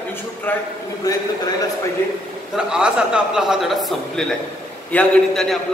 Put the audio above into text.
You should try, तुम्ही प्रयत्न करायलाच पाहिजे. तर आज आता आपला हा धडा संपलेला आहे. या गणिताने आपला.